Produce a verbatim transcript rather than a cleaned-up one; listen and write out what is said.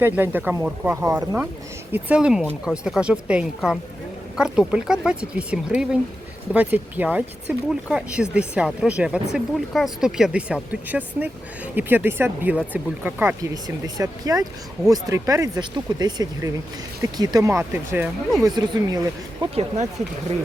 Глянь, така морква гарна. І це лимонка, ось така жовтенька. Картопелька двадцять вісім гривень, двадцять п'ять цибулька, шістдесят рожева цибулька, сто п'ятдесят тут часник і п'ятдесят біла цибулька, капі вісімдесят п'ять, гострий перець за штуку десять гривень. Такі томати вже, ну ви зрозуміли, по п'ятнадцять гривень.